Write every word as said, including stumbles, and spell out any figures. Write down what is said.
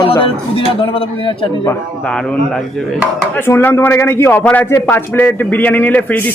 আমাদের পুদিনা, ধনেপাতা পুদিনার চাটনি। বাহ, দারুণ লাগছে বেশ। শুনলাম তোমার এখানে কি অফার আছে, পাঁচ প্লেট বিরিয়ানি নিলে ফ্রি।